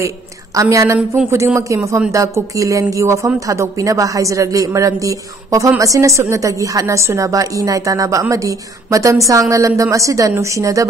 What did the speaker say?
ꯑꯃꯤꯌꯥꯅ ꯃꯤꯄꯨꯝ ꯈꯨꯗꯤꯡꯃꯛꯀꯤ ꯃꯐꯝꯗ ꯀꯨꯀꯤꯂꯦꯟꯒꯤ ꯋꯥꯐꯝ ꯊꯥꯗꯣꯛꯄꯤꯅꯕ ꯍꯥꯏꯖꯔꯛꯂꯤ꯫ ꯃꯔꯝꯗꯤ ꯋꯥꯐꯝ ꯑꯁꯤꯅ ꯁꯨꯞꯅꯇꯒꯤ ꯍꯥꯠꯅ ꯁꯨꯅꯕ, ꯏ ꯅꯥꯏ ꯇꯥꯅꯕ ꯑꯃꯗꯤ ꯃꯇꯝ ꯁꯥꯡꯅ ꯂꯝꯗꯝ ꯑꯁꯤꯗ ꯅꯨꯡꯁꯤꯅꯗꯕ꯫